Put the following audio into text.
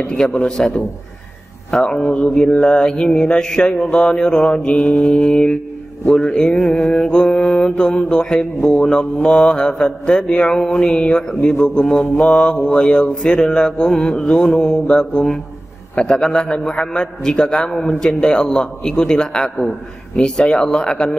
31. A'udzu billahi minasyaitonir rajim. Qul in kuntum tuhibbunallaha fattabi'uni yuhibbukumullahu wa yaghfir lakum dzunubakum. Katakanlah Nabi Muhammad, jika kamu mencintai Allah, ikutilah aku. Niscaya Allah akan